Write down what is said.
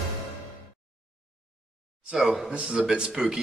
So, this is a bit spooky.